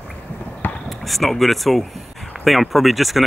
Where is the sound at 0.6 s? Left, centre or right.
Left.